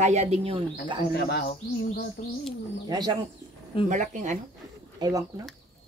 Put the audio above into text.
Kaya din yun. Ang trabaho. Yung isang malaking ano, ewan ko na.